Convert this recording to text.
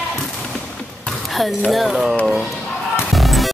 很热。